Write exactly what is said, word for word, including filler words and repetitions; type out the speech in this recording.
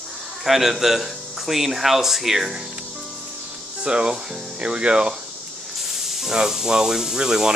Kind of the clean house here. So here we go. Uh, well, we really want